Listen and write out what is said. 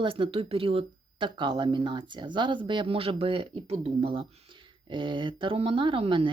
На той період така ламінація. Зараз би я, може би, і подумала. Таро Манара в мене.